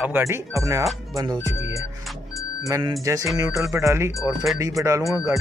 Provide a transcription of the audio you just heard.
अब गाड़ी अपने आप बंद हो चुकी है। मैं जैसे ही न्यूट्रल पे डाली और फिर डी पे डालूंगा, गाड़ी।